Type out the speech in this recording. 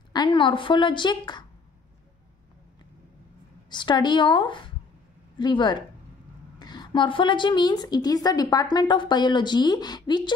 and morphologic study of river. Morphology means it is the department of biology which